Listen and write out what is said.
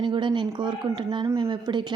కూడా నేను కోరుకుంటున్నాను. మేము ఎప్పుడు ఇట్లా.